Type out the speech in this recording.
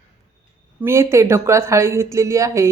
मी येथे ढोकळा थाळी घेतलेली आहे.